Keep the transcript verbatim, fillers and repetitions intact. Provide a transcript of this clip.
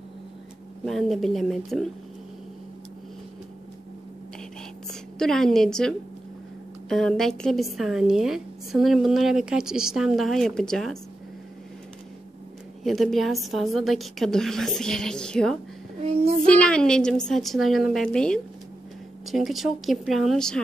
Ben de bilemedim. Evet. Dur anneciğim. Ee, bekle bir saniye. Sanırım bunlara birkaç işlem daha yapacağız. Ya da biraz fazla dakika durması gerekiyor. Sil Anne bak. anneciğim saçlarını bebeğin. Çünkü çok yıpranmış.